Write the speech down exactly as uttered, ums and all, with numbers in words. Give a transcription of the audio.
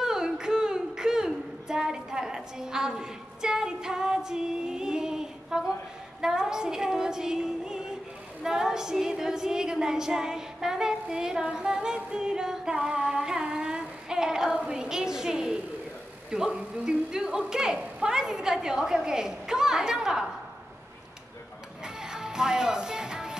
쿵쿵 짜릿하지. 아, 짜릿하지. 하고 나 없이도 지금 나 없이도 지금 난 shy. 맘에 들어. 맘에 들어. 다 다 L O V E she. 둥둥. 둥둥. 오케이, 바로 할 수 있을 것 같아요. 오케이 오케이. Come on. 반장가. 과연.